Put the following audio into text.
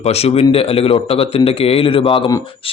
പശുവിന്റെ അല്ലെങ്കിൽ ഒട്ടകത്തിന്റെ ഏഴിലൊരു ഭാഗം.